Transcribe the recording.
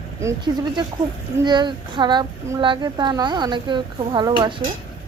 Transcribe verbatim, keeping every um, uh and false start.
খিচুড়ি যে খুব যে খারাপ লাগে তা নয়, অনেকে খুব ভালোবাসে।